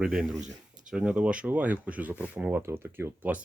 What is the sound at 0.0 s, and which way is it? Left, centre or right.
Speech, centre.